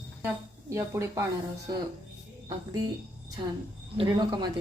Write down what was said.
यापुढे पाहणार असं अगदी छान रेणुका माते.